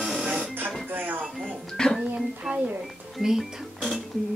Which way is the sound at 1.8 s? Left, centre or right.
Centre.